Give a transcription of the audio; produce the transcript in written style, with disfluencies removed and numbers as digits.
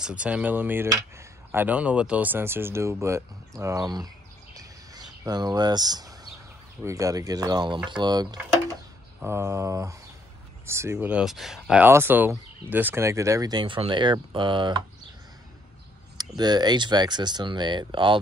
It's a 10 millimeter. I don't know what those sensors do, but nonetheless, we got to get it all unplugged. Let's see what else. I also disconnected everything from the HVAC system. All